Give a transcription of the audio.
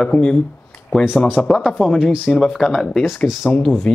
Comigo, conheça a nossa plataforma de ensino, vai ficar na descrição do vídeo.